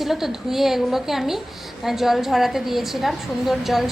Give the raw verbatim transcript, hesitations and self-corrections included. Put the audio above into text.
তো ধুয়ে এগুলোকে আমি জল ঝরাতে দিয়েছিলাম, সুন্দর জল।